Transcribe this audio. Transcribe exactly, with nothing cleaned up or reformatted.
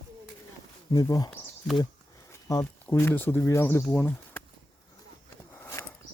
ഇനിയിപ്പോൾ ഇത് ആ കുഴിയിൽ ശ്രുതി വീഴാൻ വേണ്ടി പോവാണ്.